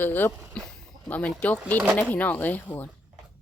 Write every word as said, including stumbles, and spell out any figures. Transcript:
บ บ่แมันจกดินได้พี่น้องเอ้ยโหน